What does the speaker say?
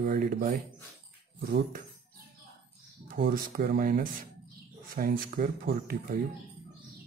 Divided by root 4 square minus sine square 45.